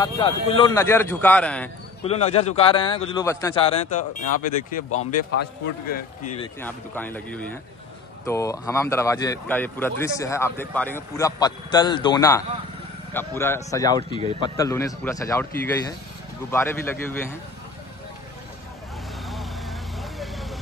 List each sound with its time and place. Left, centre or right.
0.0 s a man's voice: centre
2.0 s a man's voice: centre
6.6 s a man's voice: centre
16.4 s a man's voice: centre
20.0 s vehicle: centre